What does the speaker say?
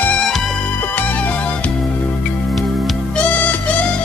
(no speech)